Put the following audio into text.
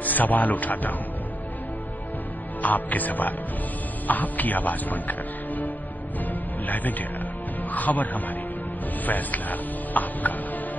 सवाल उठाता हूं, आपके सवाल आपकी आवाज बनकर। लाइव इंडिया, खबर हमारी, फैसला आपका।